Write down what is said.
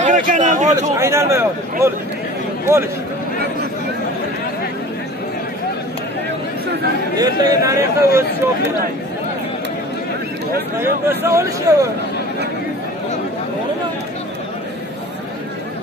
Olish, aynalmay olish. Olish. Olish. Ertaga nariyoqqa o'zi javob beradi. Bosmagan bo'lsa olishaver. To'g'rimi?